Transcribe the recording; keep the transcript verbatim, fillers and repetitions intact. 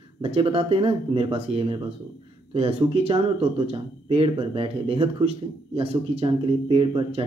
बच्चे बताते हैं ना कि मेरे पास ये, मेरे पास वो। तो यासुकी चान और तोतो चान पेड़ पर बैठे बेहद खुश थे। यासुकी चान के लिए पेड़ पर चढ़।